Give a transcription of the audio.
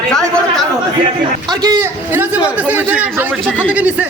আর কি এরা যে বলতেছে এদের মালিকের পক্ষ থেকে নিছে।